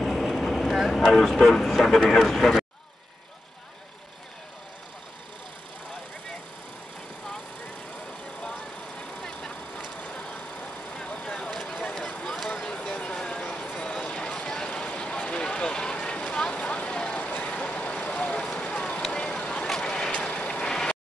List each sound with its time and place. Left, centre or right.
0.0 s vehicle: centre
1.1 s speech: centre
8.4 s vehicle: centre
11.2 s a sound: centre
12.6 s vehicle: left
20.2 s a sound: left